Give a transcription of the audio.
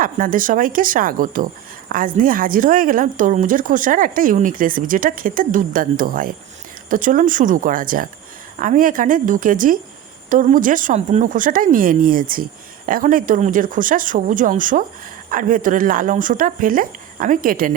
আপনাদের সবাইকে স্বাগত। আজ নিয়ে হাজির হয়ে গেলাম তরমুজের খোসার একটা ইউনিক রেসিপি, যেটা খেতে দুর্দান্ত হয়। তো চলুন শুরু করা যাক। আমি এখানে 2 কেজি তরমুজের সম্পূর্ণ খোসাটাই নিয়ে নিয়েছি। এখন এই তরমুজের খোসার সবুজ অংশ আর ভেতরের লাল অংশটা ফেলে আমি কেটে নেব।